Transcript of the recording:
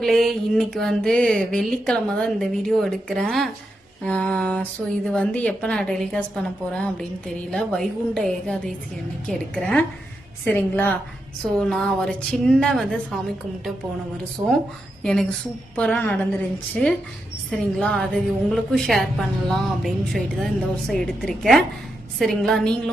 இன்னைக்கு வந்து வெள்ளிக்கிழமை தான் இந்த வீடியோ எடுக்கிறேன். ஸோ இது வந்து எப்போ நான் டெலிகாஸ்ட் பண்ண போகிறேன் அப்படின்னு தெரியல. வைகுண்ட ஏகாதசி அன்னைக்கு எடுக்கிறேன், சரிங்களா? ஸோ நான் ஒரு சின்ன வந்து சாமி கும்பிட்டு போன வருஷம் எனக்கு சூப்பராக நடந்துருந்துச்சு, சரிங்களா? அது உங்களுக்கும் ஷேர் பண்ணலாம் அப்படின்னு சொல்லிட்டு தான் இந்த வருஷம் எடுத்திருக்கேன், சரிங்களா? நீங்களும்.